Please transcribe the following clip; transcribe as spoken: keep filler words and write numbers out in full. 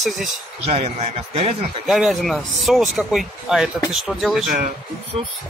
Здесь? Жареное мясо. Говядина, конечно. Говядина. Соус какой? А это ты что делаешь? Это уксус.